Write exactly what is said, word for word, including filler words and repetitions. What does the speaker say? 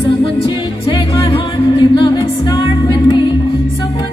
Someone to take my heart, give love and start with me. Someone.